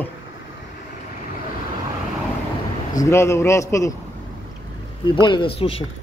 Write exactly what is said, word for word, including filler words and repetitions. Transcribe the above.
Zgrada u raspadu i bolje da je srušena.